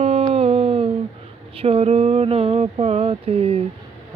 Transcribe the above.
চরণ পাতে।